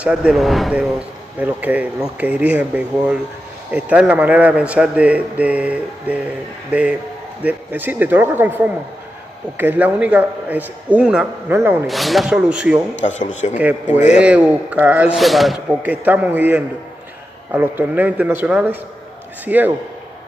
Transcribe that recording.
De los que dirigen el béisbol, está en la manera de pensar de todo lo que conforman, porque es la única, es una, no es la única, es la solución que puede buscarse para eso, porque estamos yendo a los torneos internacionales ciegos.